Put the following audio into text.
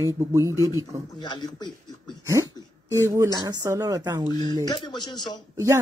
Yín gbogbo yín débì kan. Ní alẹ́ pè èpè èpè. Èwo là ń sọ lọ́rọ̀ táwọn oyin lẹ̀? Gẹ́gẹ́ bí mo ṣe ń sọ. Ìyá.